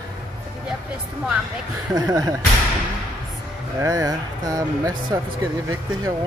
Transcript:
For det der bedstemor væk. Ja, ja, der er masser af forskellige vægte herovre.